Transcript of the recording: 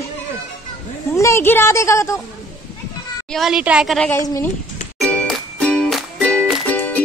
नहीं गिरा देगा तो। ये वाली ट्राई कर रहा है गाइस मिनी।